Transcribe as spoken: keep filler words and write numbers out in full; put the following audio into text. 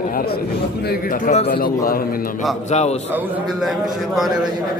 تقبل الله منا منكم. زاوس. اعوذ بالله من الشیطان الرجیم.